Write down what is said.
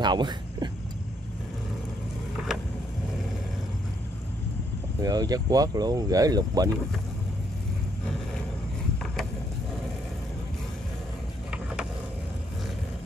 Hỏng. Rồi chất quất luôn, rễ lục bình.